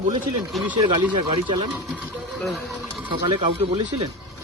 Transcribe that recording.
বলেছিলেন পুলিশের গাড়ি চালান? সকালে কাউকে বলেছিলেন?